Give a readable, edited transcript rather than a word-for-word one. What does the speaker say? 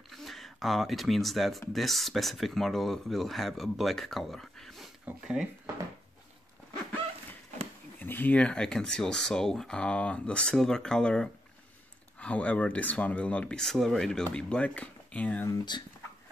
It means that this specific model will have a black color. Okay. And here I can see also the silver color. However, this one will not be silver, it will be black. And